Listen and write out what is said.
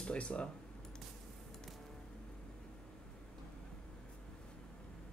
Play slow.